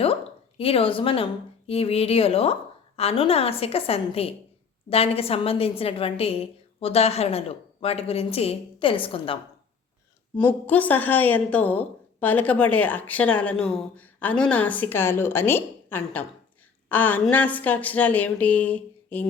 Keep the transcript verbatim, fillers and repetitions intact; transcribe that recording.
ఈరోజు మనం ఈ వీడియోలో అనునాసిక సంధి, దానికి సంబంధించినటువంటి ఉదాహరణలు, వాటి గురించి తెలుసుకుందాం. ముక్కు సహాయంతో పలకబడే అక్షరాలను అనునాసికాలు అని అంటాం. ఆ అనునాసికాక్షరాలు ఏమిటి?